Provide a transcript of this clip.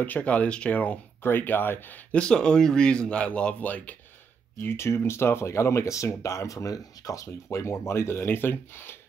Check out his channel. Great guy. This is the only reason I love like YouTube and stuff. Like, I don't make a single dime from it. It costs me way more money than anything.